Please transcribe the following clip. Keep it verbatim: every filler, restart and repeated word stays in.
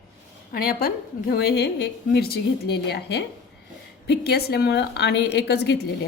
आणि आपण घेऊया हे एक मिरची घेतलेली आहे, फिक्की असल्यामुळं आणि एकच घेतलेली.